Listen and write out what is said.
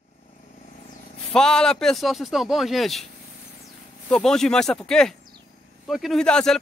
Fala pessoal, vocês estão bom, gente? Tô bom demais, sabe por quê? Tô aqui no Rio das Velhas.